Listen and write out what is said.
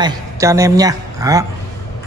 Này cho anh em nha. Đó.